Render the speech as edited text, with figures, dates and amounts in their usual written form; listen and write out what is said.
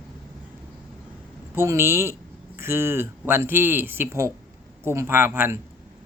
พรุ่งนี้คือวันที่ 16 กุมภาพันธ์